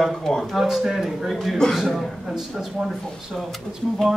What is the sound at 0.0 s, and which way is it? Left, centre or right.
Speech, centre.